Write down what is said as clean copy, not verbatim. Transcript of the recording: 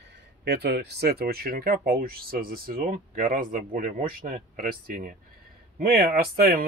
С этого черенка получится за сезон гораздо более мощное растение. Мы оставим.